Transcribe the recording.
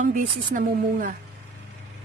Beses namumunga.